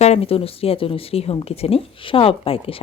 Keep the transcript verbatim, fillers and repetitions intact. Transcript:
আমি তনুশ্রী আর তনুশ্রী হোম কিচেনে সবাইকে।